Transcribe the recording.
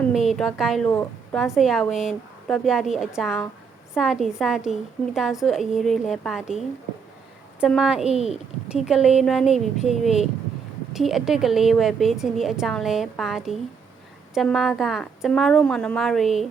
အမေသွားကိုက်လို့သွားဆရာဝန်သွားပြသည့်အကြောင်းစသည်စသည်မိသားစုအရေးတွေလည်းပါသည်။ကျမ၏ထီးကလေးနွမ်းနေပြီဖြစ်၍ထီးအသစ်ကလေးဝယ်ပေးချင်သည့်အကြောင်းလည်းပါသည်။ကျမကကျမတို့မောင်နှမတွေ။